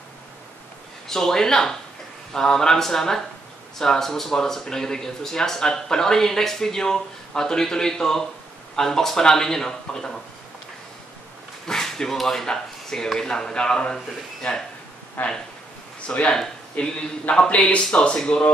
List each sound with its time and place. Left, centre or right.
1.0 s speech: centre
11.6 s speech: centre
15.2 s speech: left
16.1 s speech: left